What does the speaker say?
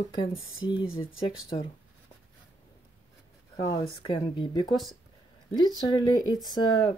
You can see the texture, how it can be, because literally it's